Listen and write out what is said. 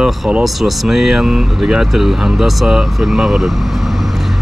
خلاص رسميا رجعت للهندسة في المغرب.